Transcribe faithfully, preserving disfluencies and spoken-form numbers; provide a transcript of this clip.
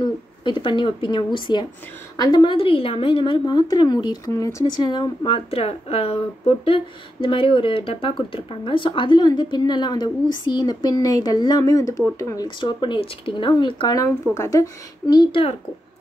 இது பண்ணி வைப்பீங்க ஊசியை. அந்த மாதிரி இல்லாமல் இந்த மாதிரி மாத்திரை மூடி இருக்குங்க, சின்ன சின்னதாக மாத்திரை போட்டு இந்த மாதிரி ஒரு டப்பா கொடுத்துருப்பாங்க. ஸோ அதில் வந்து பின்னெல்லாம் அந்த ஊசி, இந்த பின்னு இதெல்லாமே வந்து போட்டு உங்களுக்கு ஸ்டோர் பண்ணி வச்சுக்கிட்டிங்கன்னா உங்களுக்கு காணாமல் போகாது, நீட்டாக இருக்கும்.